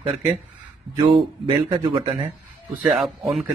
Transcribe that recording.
करके जो बेल का जो बटन है उसे आप ऑन कर।